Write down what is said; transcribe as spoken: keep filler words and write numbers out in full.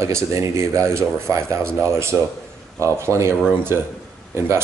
Like I said, the N E D A value is over five thousand dollars, so uh, plenty of room to invest.